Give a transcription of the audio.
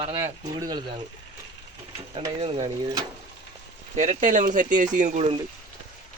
പറഞ്ഞ കൂടുകൾ ഇതാണ്. കണ്ടാ, ഇതൊന്ന് കാണിക്കുന്നത്. ചിരട്ടയിൽ നമ്മൾ സെറ്റ് ചെയ്ത് വെച്ചിരിക്കുന്ന കൂടുണ്ട്.